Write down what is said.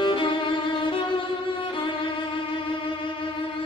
(no speech)